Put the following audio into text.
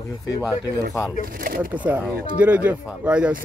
Fii waa te wér Fall. Ak sa jërëjëf waay.